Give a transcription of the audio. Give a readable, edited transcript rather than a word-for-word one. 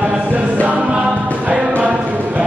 Sesama, ayo majukan.